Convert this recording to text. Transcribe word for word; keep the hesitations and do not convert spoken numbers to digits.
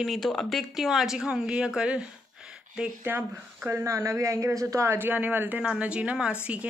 नहीं तो अब देखती हूँ आज ही खाऊंगी या कल, देखते हैं। अब कल नाना भी आएंगे, वैसे तो आज ही आने वाले थे नाना जी ना मासी के।